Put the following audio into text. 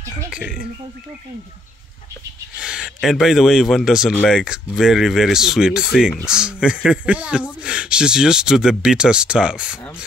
Okay. And by the way, Yvonne doesn't like very, very sweet things. She's used to the bitter stuff.